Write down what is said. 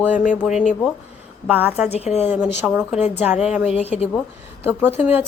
বয়ামে ভরে নেব বা আচার যেখানে মানে সংরক্ষণের জারে আমি রেখে দিব। তো প্রথমে হচ্ছে।